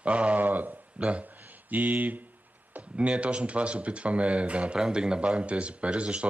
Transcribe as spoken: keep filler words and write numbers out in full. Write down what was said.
А, да. И ние точно това се опитваме да направим, да ги набавим тези пари, защото